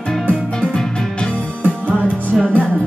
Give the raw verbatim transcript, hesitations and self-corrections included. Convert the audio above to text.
어쩌다.